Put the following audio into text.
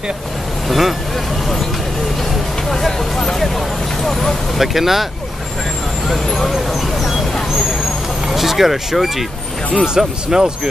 I cannot. She's got a shoji. Something smells good.